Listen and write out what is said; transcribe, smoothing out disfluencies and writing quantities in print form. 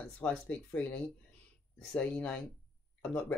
That's why I speak freely. So, you know, I'm not.